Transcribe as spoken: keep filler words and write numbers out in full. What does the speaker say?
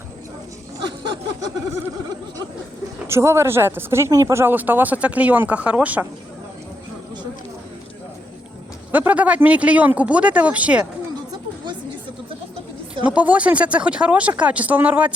Чого ви ржете? Скажіть мені, пожалуйста, у вас оця клейонка хороша? Ви продавати мені клейонку будете вообще? Секунду, це по вісімдесят, це по сто п'ятдесят. Ну, по вісімдесят це хоч хороше качество, воно рватися.